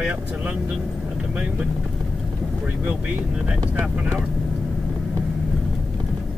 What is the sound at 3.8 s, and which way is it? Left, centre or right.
Speech, right.